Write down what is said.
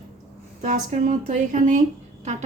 তো আজকের মতো এখানেই, টাটা।